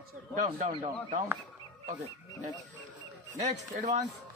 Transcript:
Down, down, down, down. Okay, next. Next, advance.